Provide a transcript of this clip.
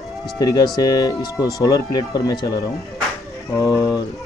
इस तरीक़ा से इसको सोलर प्लेट पर मैं चला रहा हूँ और।